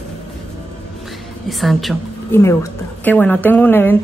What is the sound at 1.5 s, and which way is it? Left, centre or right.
A woman's voice, centre.